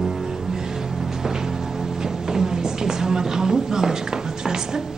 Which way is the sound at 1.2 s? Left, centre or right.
Centre.